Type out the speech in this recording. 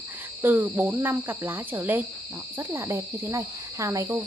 Từ 4 5 cặp lá trở lên. Đó, rất là đẹp như thế này. Hàng này cô.